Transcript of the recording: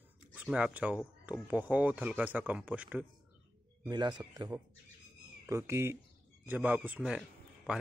उसमें आप चाहो तो बहुत हल्का सा कंपोस्ट मिला सकते हो, क्योंकि जब आप उसमें पानी।